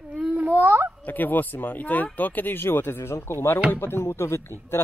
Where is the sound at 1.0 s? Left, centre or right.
Left.